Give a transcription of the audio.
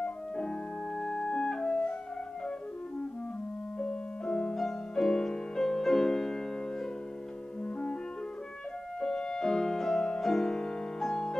(no speech)